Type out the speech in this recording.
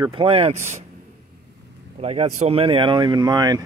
Your plants. But I got so many, I don't even mind.